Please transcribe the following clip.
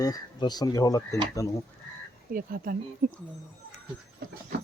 दर्शन घ्यावं लागतं मित्रांनो. एक हाताने.